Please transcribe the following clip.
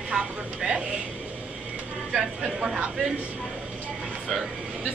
Half of fish. Just because what happened. Fair.